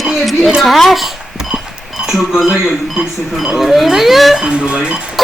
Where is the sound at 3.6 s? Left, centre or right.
Centre.